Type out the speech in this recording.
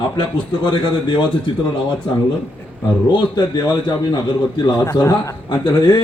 आपल्या पुस्तकावर एखाद्या देवाचं चित्र लावा चांगलं, रोज त्या देवाच्या बिन अगरबत्ती लावत चला आणि त्याला.